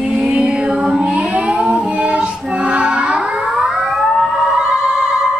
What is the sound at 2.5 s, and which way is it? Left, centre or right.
Child singing, right.